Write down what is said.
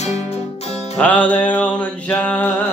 Out there on a job.